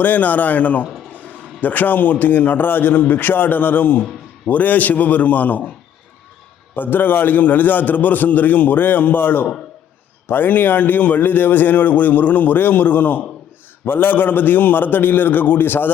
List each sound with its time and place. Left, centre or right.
0.0 s speech: left
6.7 s a man's voice: left